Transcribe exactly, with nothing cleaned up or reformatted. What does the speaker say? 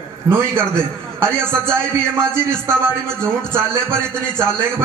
No ही कर दे। अरे ये सच्चाई भी है माजी, रिश्ताबाड़ी में झूठ चाले पर इतनी चाले।